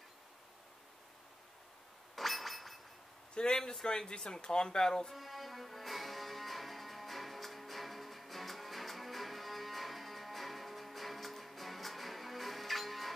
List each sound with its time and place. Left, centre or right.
2.1 s a sound: centre
3.3 s speech: left
5.1 s music: centre